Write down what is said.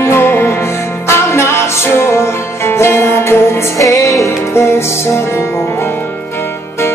No, I'm not sure that I could take this anymore.